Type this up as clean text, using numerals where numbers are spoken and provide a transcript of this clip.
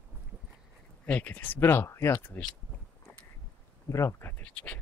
Ей, къде си? Браво, я те виждам. Браво, катерички.